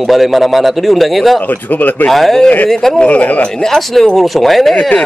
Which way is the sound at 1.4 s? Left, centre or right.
Left.